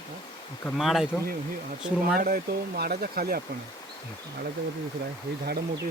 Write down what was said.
का माड आहे तो? सुरमाड? तो माड आहे, तो माडाच्या खाली आपण आहे. माडाच्या वरती दुसरा आहे. ही झाडं मोठी.